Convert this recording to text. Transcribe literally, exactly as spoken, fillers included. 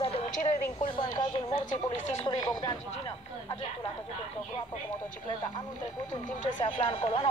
De ucidere din culpă în cazul morții polițistului Bogdan Gigină. Agentul a căzut într-o groapă cu motocicleta anul trecut în timp ce se afla în coloana.